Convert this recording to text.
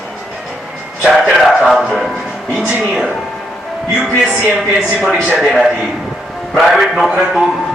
Chartered accountant, engineer, UPSC, MPSC परीक्षा देणारी, private नोकऱ्यातून.